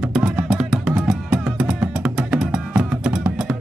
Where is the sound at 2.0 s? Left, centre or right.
Centre.